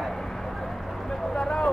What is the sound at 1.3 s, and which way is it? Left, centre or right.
Vehicle, centre.